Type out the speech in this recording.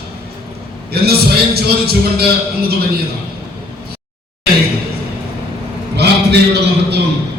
എന്ന് സ്വയം ചോദിച്ചുകൊണ്ട് അന്ന് തുടങ്ങിയതാണ്. പ്രാർത്ഥനയുടെ മഹത്വം.